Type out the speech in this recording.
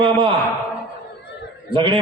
मामा झगडे.